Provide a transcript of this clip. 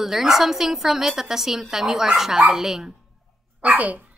Learn something from it at the same time you are traveling. Okay.